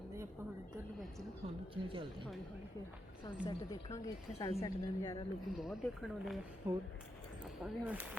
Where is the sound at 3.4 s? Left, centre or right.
Centre.